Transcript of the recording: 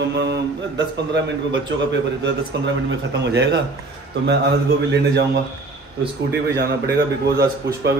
10-15 minute में बच्चों का पेपर है तो 10-15 मिनट में ख़त्म हो जाएगा। तो मैं आनंद को भी लेने जाऊंगा, तो स्कूटी पे जाना पड़ेगा because आज पुष्पा।